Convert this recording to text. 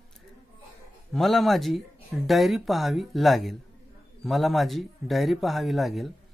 मला माझी डायरी पाहावी लागेल. मला माझी डायरी पाहावी लागेल.